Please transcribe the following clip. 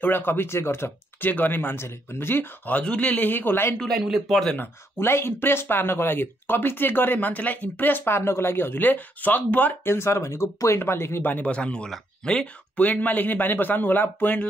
एउटा कपी चेक गर्छ, चेक गर्ने मान्छेले। भनेपछि हजुरले लेखेको line to line उसले पढ्दैन, उसलाई इम्प्रेस पार्नको लागि, कपी चेक गर्ने मान्छेलाई इम्प्रेस पार्नको लागि हजुरले सकभर एन्सर भनेको पोइन्टमा लेख्ने बानी बसाल्नु होला है, पोइन्टमा लेख्ने बानी बसाल्नु होला। पोइन्ट।